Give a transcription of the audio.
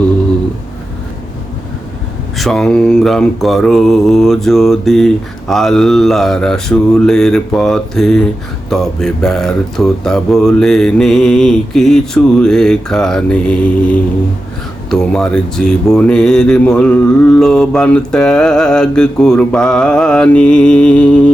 সংগ্রাম করো যদি আল্লাহ রাসূলের পথে, তবে ব্যর্থতা বলে নেই কিছু এখানে। তোমার জীবনের মূল্যবান ত্যাগ কুরবানি।